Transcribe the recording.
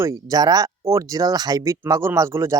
যারা original hybrid মাগুর মাছগুলো যারা।